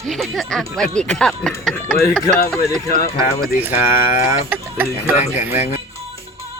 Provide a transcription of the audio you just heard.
อ่ะสวัสดีครับ สวัสดีครับสวัสดีครับ ครับสวัสดีครับ สวัสดี แข็งแรงแข็งแรงนะ